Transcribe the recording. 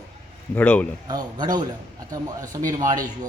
घडवलं. हो, घडवलं. आता समीर महाडेश्वर.